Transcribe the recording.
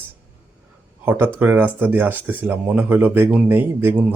হঠাৎ করে রাস্তা দিয়ে আসতেছিলাম, মনে হইলো বেগুন নেই, বেগুন।